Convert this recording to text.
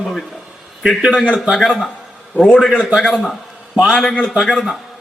സംഭവിച്ച കെട്ടിടങ്ങൾ തകർന്ന, റോഡുകൾ തകർന്ന, പാലങ്ങൾ തകർന്ന.